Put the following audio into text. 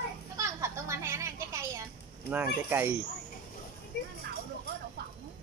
Nó có ăn thịt không anh hay nó ăn trái cây à? Nó ăn trái cây. Nó ăn đậu được á, đậu phộng.